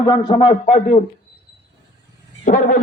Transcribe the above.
সমাজ পার্টির।